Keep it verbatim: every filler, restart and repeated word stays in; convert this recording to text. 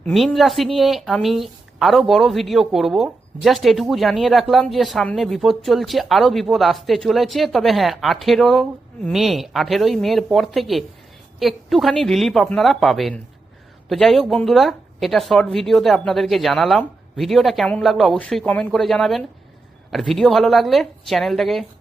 মীন রাশি নিয়ে আমি আরও বড় ভিডিও করব। জাস্ট এটুকু জানিয়ে রাখলাম যে সামনে বিপদ চলছে, আরও বিপদ আসতে চলেছে। তবে হ্যাঁ, আঠেরো মে, আঠেরোই মের পর থেকে একটুখানি রিলিফ আপনারা পাবেন। তো যাই হোক বন্ধুরা, এটা শর্ট ভিডিওতে আপনাদেরকে জানালাম। ভিডিওটা কেমন লাগলো অবশ্যই কমেন্ট করে জানাবেন, আর ভিডিও ভালো লাগলে চ্যানেলটাকে।